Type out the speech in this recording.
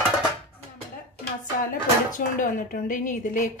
നമ്മുടെ മസാല പൊടിച്ചുകൊണ്ട് വന്നിട്ടുണ്ട്. ഇനി ഇതിലേക്ക്